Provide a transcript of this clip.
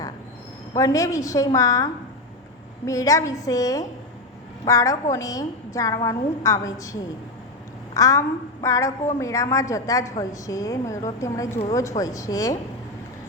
બંને વિષયમાં મેળા વિશે બાળકોને જાણવાનું આવે છે. આમ બાળકો મેળામાં જતા જ હોય છે, મેળો તેમણે જોયો જ હોય છે.